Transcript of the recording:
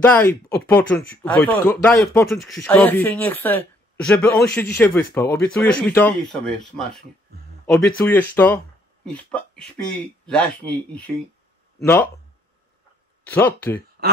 Daj odpocząć Wojtko, daj odpocząć Krzyśkowi. A ja się nie chcę. Żeby on się dzisiaj wyspał. Obiecujesz mi to? Śpij sobie smacznie. Obiecujesz to? I śpij, zaśnij i się... No. Co ty?